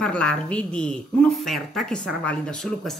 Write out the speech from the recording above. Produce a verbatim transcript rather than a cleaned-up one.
Parlarvi di un'offerta che sarà valida solo questa.